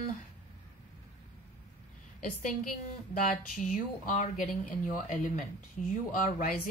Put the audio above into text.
Is thinking that you are getting in your element. You are rising.